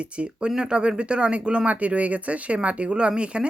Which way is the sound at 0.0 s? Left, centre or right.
Right.